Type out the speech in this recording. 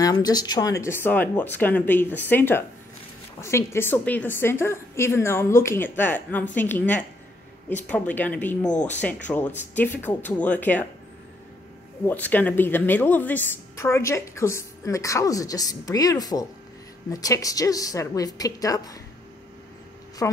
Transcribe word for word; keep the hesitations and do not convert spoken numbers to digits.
I'm just trying to decide what's going to be the center. I think this will be the center, even though I'm looking at that and I'm thinking that is probably going to be more central. It's difficult to work out what's going to be the middle of this project because and the colours are just beautiful, and the textures that we've picked up.